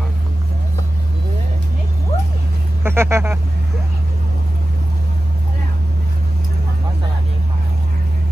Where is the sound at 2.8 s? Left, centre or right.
Centre.